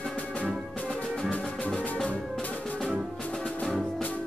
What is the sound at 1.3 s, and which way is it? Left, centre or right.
Music, left.